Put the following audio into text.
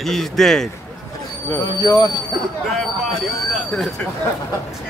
He's dead. Look. Dead body, hold up.